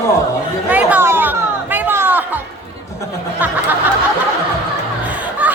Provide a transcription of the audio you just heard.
บอกเหรอยัง ไม่บอก ไม่บอก